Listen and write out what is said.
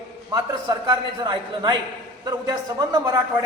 मात्र सरकारने जर ऐकलं नाही तर उद्या सबंध मराठवाड्यात.